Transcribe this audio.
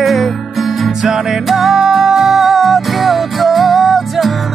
জানে না কেউ তো জানে।